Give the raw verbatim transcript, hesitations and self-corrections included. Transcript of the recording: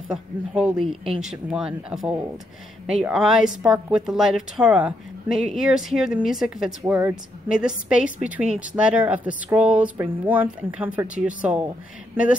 The holy ancient one of old. May your eyes sparkle with the light of Torah. May your ears hear the music of its words. May the space between each letter of the scrolls bring warmth and comfort to your soul. May the